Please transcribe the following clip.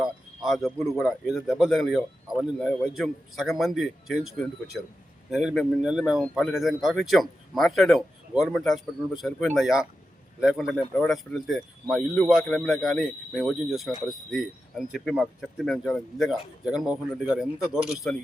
ఆ జబ్బులు కూడా ఏదో దెబ్బలు తగిలియో అవన్నీ వైద్యం సగం మంది చేయించుకునేందుకు వచ్చారు. మేము పళ్ళు ఖచ్చితంగా పలకరించాం, మాట్లాడాం. గవర్నమెంట్ హాస్పిటల్ సరిపోయిందయ్యా, లేకుంటే మేము ప్రైవేట్ హాస్పిటల్ వెళ్తే మా ఇల్లు వాకిలు అమ్మినా కానీ మేము వైద్యం చేసుకునే పరిస్థితి అని చెప్పి మాకు చెప్తే మేము చాలా నిజంగా జగన్మోహన్ రెడ్డి గారు ఎంత దూరదృష్టిని.